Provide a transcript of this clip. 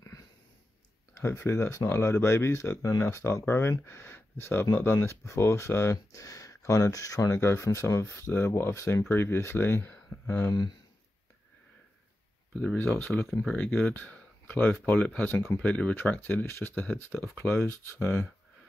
Hopefully that's not a load of babies that are going to now start growing. So I've not done this before, so kind of just trying to go from some of what I've seen previously. But the results are looking pretty good. Clove polyp hasn't completely retracted, it's just the heads that have closed, so.